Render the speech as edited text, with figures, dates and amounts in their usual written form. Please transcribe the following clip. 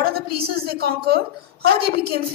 What are the places they conquered, how they became